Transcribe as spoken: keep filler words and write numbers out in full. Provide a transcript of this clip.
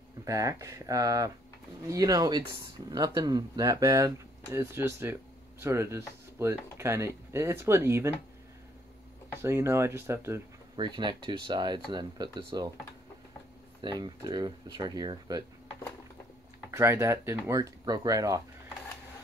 Back. Uh, you know, it's nothing that bad. It's just it sort of just split, kind of, it split even. So, you know, I just have to reconnect two sides and then put this little thing through just right here. But tried that, didn't work, it broke right off.